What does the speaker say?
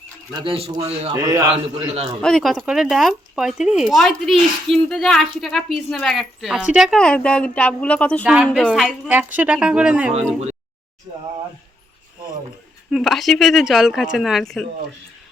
না তো এই সময় আবার খরানি পড়ে গেলে আর হবে। ওদি কত করে ডাব? 35? 35 কিনতে যা 80 টাকা পিস নেবে এক একটা। 80 টাকা? ডাবগুলো কত সুন্দর, 100 টাকা করে নেবে। বাসি পেতে জল খাচ্ছে নারকেল।